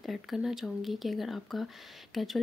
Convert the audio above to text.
Add करना चाहूँगी कि अगर आपका कैजुअल।